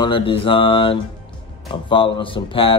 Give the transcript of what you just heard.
On a design, I'm following some patterns.